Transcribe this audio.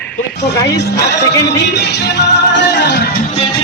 তো guys, second দিন।